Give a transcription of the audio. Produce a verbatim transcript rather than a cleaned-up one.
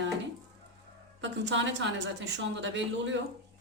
Yani. Bakın tane tane zaten şu anda da belli oluyor.